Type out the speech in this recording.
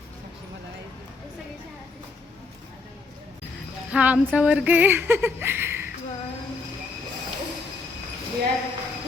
हा आमचा वर्ग आहे.